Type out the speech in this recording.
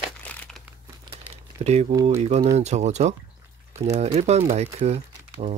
그리고 이거는 저거죠. 그냥 일반 마이크.